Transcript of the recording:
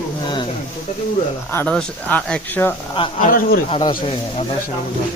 হ্যাঁ, 1800, 100, 1800 করে। 1800, 1800 করে।